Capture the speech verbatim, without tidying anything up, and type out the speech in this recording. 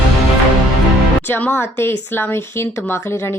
ஜமாஅத்தே இஸ்லாமி ஹிந்த் மகளிர் அணி.